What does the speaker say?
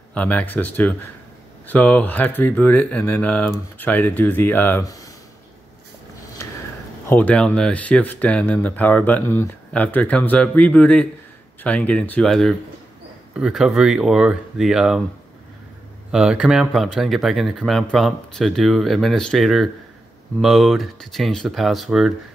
access to. So I have to reboot it and then try to do the hold down the shift and then the power button after it comes up, reboot it, try and get into either recovery or the command prompt, try and get back into command prompt to do administrator mode to change the password.